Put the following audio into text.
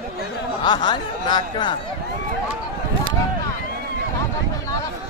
ಹಾ ಹಾ, ನಾಲ್ಕಣ.